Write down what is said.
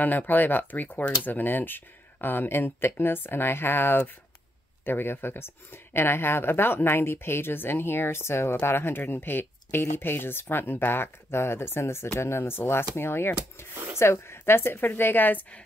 Don't know, probably about 3/4 of an inch in thickness. And I have, there we go, focus. And I have about 90 pages in here, so about 180 pages front and back that's in this agenda, and this will last me all year. So that's it for today, guys.